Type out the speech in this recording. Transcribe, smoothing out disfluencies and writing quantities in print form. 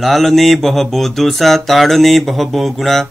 लालने बहवो दोषा ताडने बहवो गुणा।